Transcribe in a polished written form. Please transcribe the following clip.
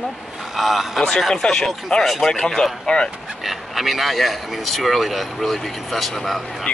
What's your confession? All right, when it comes up. All right. Yeah, I mean, not yet. I mean, it's too early to really be confessing about. You know.